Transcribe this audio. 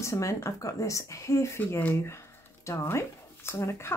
Sentiment, I've got this Here For You die. So I'm going to cut